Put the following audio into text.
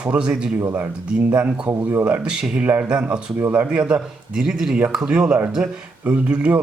Horoz ediliyorlardı, dinden kovuluyorlardı, şehirlerden atılıyorlardı ya da diri diri yakılıyorlardı, öldürülüyorlardı.